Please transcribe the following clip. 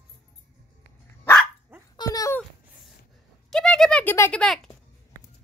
Oh no! Get back, get back, get back, get back!